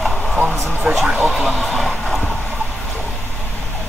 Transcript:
Vorne sind welche mit Auto lang gefahren.